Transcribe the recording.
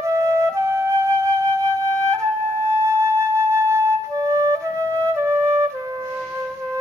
(no speech)